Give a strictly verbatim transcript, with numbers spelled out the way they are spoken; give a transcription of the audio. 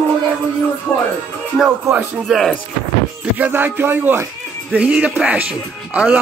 Whatever you require, no questions asked. Because I tell you what, the heat of passion, our